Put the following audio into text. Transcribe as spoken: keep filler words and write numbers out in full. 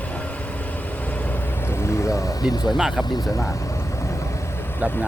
ตรงนี้ก็ดินสวยมากครับ ดินสวยมาก รับงาน